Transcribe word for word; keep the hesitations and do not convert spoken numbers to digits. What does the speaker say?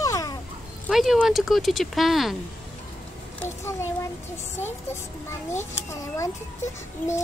Why do you want to go to Japan? Because I want to save this money and I wanted to meet.